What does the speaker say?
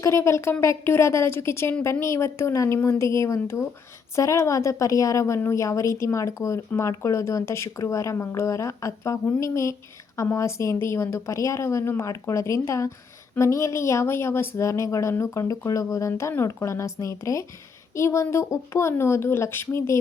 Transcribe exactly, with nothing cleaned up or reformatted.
Welcome back to Radha Raju kitchen. ಬನ್ನಿ, ಇವತ್ತು ನಾನು ನಿಮ್ಮೊಂದಿಗೆ ಒಂದು ಸರಳವಾದ ಪರಿಹಾರವನ್ನು ಯಾವ ರೀತಿ ಮಾಡ್ಕೋ ಮಾಡ್ಕೊಳ್ಳೋದು ಅಂತ ಶುಕ್ರವಾರ, ಮಂಗಳವಾರ ಅಥವಾ ಹುಣ್ಣಿಮೆ, ಅಮಾವಾಸ್ಯೆಯಂದು ಈ ಒಂದು ಪರಿಹಾರವನ್ನು ಮಾಡ್ಕೊಳ್ಳೋದ್ರಿಂದ ಮನೆಯಲ್ಲಿ ಯಾವ ಯಾವ ಸುಧಾರಣೆಗಳನ್ನು ಕಂಡುಕೊಳ್ಳಬಹುದು ಅಂತ ನೋಡ್ಕೊಳ್ಳೋಣ ಸ್ನೇಹಿತರೆ. ಈ ಒಂದು ಉಪ್ಪು ಅನ್ನೋದು ಲಕ್ಷ್ಮೀ ದೇವಿ.